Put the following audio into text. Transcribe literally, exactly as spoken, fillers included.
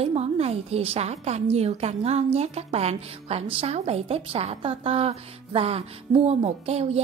Với món này thì sả càng nhiều càng ngon nhé các bạn, khoảng sáu bảy tép sả to to và mua một keo.